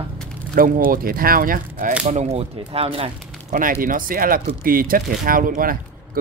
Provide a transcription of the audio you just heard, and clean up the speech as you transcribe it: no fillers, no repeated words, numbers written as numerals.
Đồng hồ thể thao nhá. Đấy, con đồng hồ thể thao như này. Con này thì nó sẽ là cực kỳ chất thể thao luôn con này.